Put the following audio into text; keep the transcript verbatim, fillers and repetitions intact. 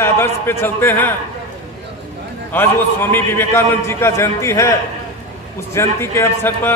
आदर्श पे चलते हैं। आज वो स्वामी विवेकानंद जी का जयंती है। उस जयंती के अवसर पर।